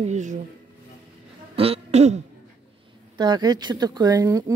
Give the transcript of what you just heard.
Вижу. Так, это что такое?